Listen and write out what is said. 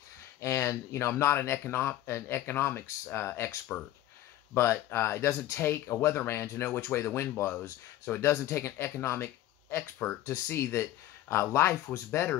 And, you know, I'm not an economics expert, but it doesn't take a weatherman to know which way the wind blows. So it doesn't take an economic expert to see that life was better.